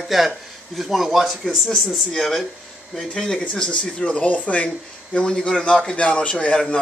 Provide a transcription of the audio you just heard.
That. You just want to watch the consistency of it, maintain the consistency through the whole thing. Then when you go to knock it down, I'll show you how to knock.